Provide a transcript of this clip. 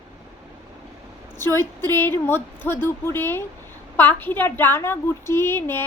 চৈত্রের মধ্য দুপুরে পাখিরা ডানা গুটিয়ে নেয়।